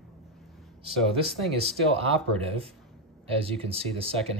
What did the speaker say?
So this thing is still operative. As you can see, the second